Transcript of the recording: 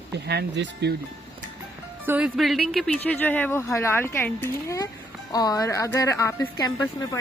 Behind this building. So इस building के पीछे जो है वो हलाल कैंटीन है और अगर आप इस कैंपस में।